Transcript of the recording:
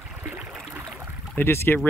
They just get